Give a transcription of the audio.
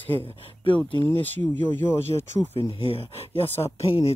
Here. Building this you, you're yours, your truth in here. Yes, I painted.